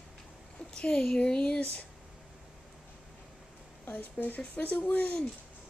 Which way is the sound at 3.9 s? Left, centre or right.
Left.